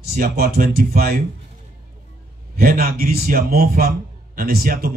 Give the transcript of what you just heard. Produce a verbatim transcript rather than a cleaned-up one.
Ciakwa mĩrongo ĩrĩ na ithano, hena ngiri cia Mofam na nĩ ciatũmwo.